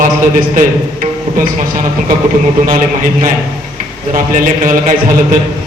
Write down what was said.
असलं दिसतंय, कुठून स्मशानातून का कुठून उठून आले माहीत नाही. जर आपल्या लेकराला काय झालं तर?